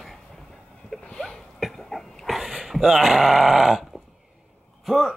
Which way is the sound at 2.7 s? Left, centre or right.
Centre.